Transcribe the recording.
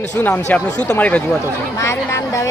શું નામ છે આપનું? શું તમારી રજૂઆતો છે? મારું નામ દવે.